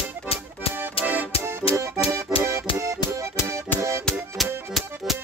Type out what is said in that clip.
(no speech)